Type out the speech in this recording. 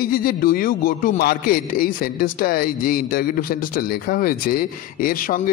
এই যে "Do you go to market", এই সেন্টেন্সটায় যে ইন্টারোগেটিভ সেন্টেন্সটা লেখা হয়েছে, এর সঙ্গে।